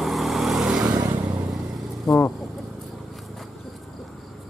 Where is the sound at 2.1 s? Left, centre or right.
Centre.